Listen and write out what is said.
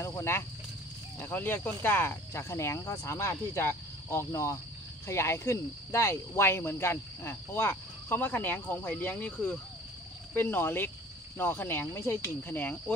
ทุกคนนะ แต่เขาเรียกต้นกล้าจากแขนงก็สามารถที่จะออกหน่อขยายขึ้นได้ไวเหมือนกันเพราะว่าคำว่าแขนงของไผ่เลี้ยงนี่คือ เป็นหน่อเล็กหน่อแขนงไม่ใช่กิ่งแขนง